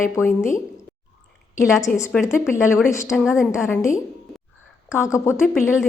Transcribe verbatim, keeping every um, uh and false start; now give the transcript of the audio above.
అయిపోయింది. ఇలా చేసి పెడితే పిల్లలు కూడా ఇష్టంగా తింటారండి. కాకపోతే పిల్లలు.